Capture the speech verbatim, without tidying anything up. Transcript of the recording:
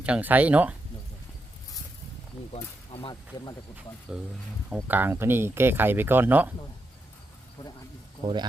จังใช้เนาะ นี่ก่อนเอามาเก็บมาแต่ขุดก่อน เออเอากลางตัวนี้แก้ไขไปก่อนเนาะ บ่ได้อัด โอ้ได้.